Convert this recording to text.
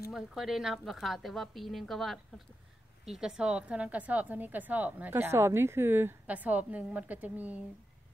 ไม่ค่อยได้นับหรอกค่ะ แต่ว่าปีนึงก็ว่ากี่กระสอบเท่านั้นกระสอบเท่านี้กระสอบนะ กระสอบนี่คือ กระสอบหนึ่งมันก็จะมี